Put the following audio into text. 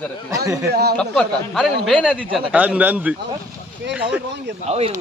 ತಪ್ಪತ್ತ ಅರೆ ಬೇನಾದಿಜ್ಜ. ಅಂದ್ ಅಂದ್.